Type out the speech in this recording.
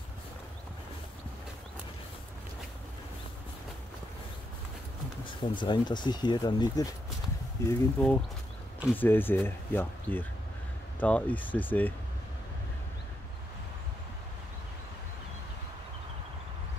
Es kann sein, dass ich hier dann wieder irgendwo den See sehe. Ja, hier. Da ist der See.